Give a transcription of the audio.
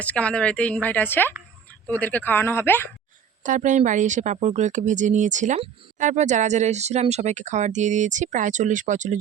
আজকে আমাদের বাড়িতে ইনভাইট আছে, তো ওদেরকে খাওয়ানো হবে। তারপরে আমি বাড়ি এসে পাঁপড়গুলোকে ভেজে নিয়েছিলাম। তারপর যারা যারা এসেছিলো আমি সবাইকে খাবার দিয়ে দিয়েছি, প্রায় 40-45।